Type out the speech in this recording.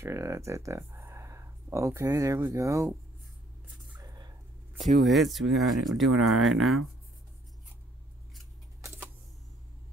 Sure that's it though. Okay, there we go. 2 hits. We got it. We're doing all right now.